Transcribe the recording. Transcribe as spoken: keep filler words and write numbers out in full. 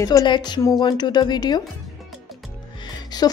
So let's move on to the video. So